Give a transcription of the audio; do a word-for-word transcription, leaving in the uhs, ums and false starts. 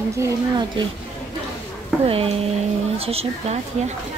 Gì nó là chị quê cho sắp lá thia.